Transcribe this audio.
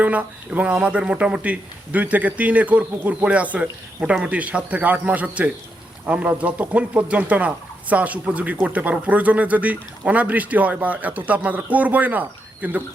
না। এবং আমাদের মোটামুটি 2 থেকে 3 একর পুকুর পড়ে আছে, মোটামুটি 7 থেকে 8 মাস হচ্ছে। আমরা যতক্ষণ পর্যন্ত না চাষ উপযোগী করতে পারবো, প্রয়োজনে যদি অনাবৃষ্টি হয় বা এত তাপমাত্রা করবোই না, কিন্তু।